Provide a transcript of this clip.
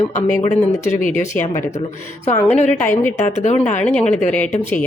അമ്മയും കൂടെ നിന്നിട്ടൊരു വീഡിയോ ചെയ്യാൻ പറ്റത്തുള്ളൂ. സോ അങ്ങനെ ഒരു ടൈം കിട്ടാത്തത് കൊണ്ടാണ് ഞങ്ങൾ ഇതുവരെയായിട്ടും ചെയ്യാൻ.